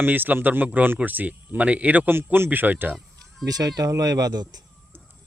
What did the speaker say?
আমি ইসলাম ধর্ম গ্রহণ করছি, মানে এরকম কোন বিষয়টা? বিষয়টা হলো এবাদত।